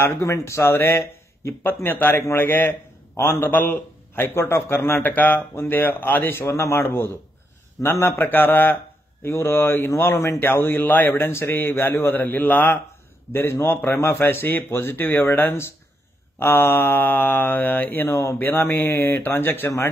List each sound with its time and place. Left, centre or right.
0.0 s a man's voice: left